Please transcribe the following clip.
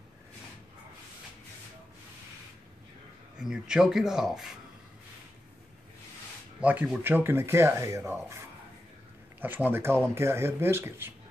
And you choke it off like you were choking a cat head off. That's why they call them cathead biscuits.